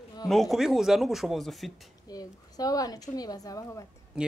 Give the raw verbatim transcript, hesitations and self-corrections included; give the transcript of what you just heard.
Ni ukubihuza n'ubushobozi ufite. Yego, saba abana icumi bazabaho bate?